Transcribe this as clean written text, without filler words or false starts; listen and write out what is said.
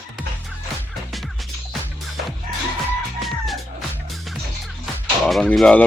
Parang nilalaro.